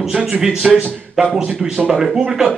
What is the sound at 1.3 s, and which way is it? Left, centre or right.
Speech, centre.